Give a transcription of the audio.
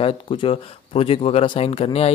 शायद कुछ प्रोजेक्ट वगैरह साइन करने आई।